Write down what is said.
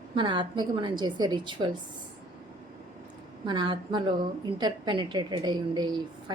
మన ఆత్మకి మనం చేసే రిచువల్స్, మన ఆత్మలో ఇంటర్పెనెట్రేటెడ్ అయి ఉండే ఈ